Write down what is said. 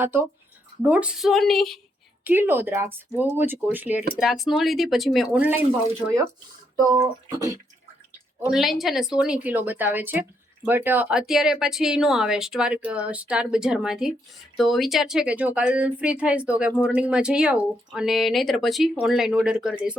તો 150ની કિલો દ્રાક્ષ બહુ જ કોસ્ટલી, એટલે દ્રાક્ષ ન લીધી. પછી મેં ઓનલાઈન ભાવ જોયો તો ઓનલાઈન છે ને 100ની કિલો બતાવે છે, બટ અત્યારે પછી ન આવે સ્ટાર બજારમાંથી. તો વિચાર છે કે જો કાલ ફ્રી થઈશ તો કે મોર્નિંગમાં જઈ આવું અને નહીંતર પછી ઓનલાઈન ઓર્ડર કરી દઈશ.